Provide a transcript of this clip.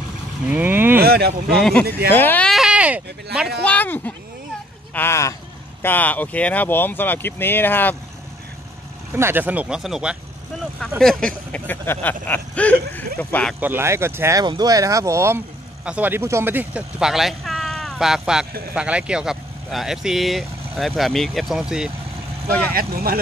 เดี๋ยวผมลองดูนิดเดียว เฮ้ย ไม่เป็นไร มันคว่ำก็โอเคนะครับผมสำหรับคลิปนี้นะครับ ก็น่าจะสนุกเนาะสนุกไหม สนุกค่ะ ก็ฝากกดไลค์กดแชร์ผมด้วยนะครับผมเอาสวัสดีผู้ชมไปที่จะฝากอะไร ค่ะ ฝากอะไรเกี่ยวกับFC อะไรเผื่อมี F 2 FC ก็อย่า add หนูมาเลย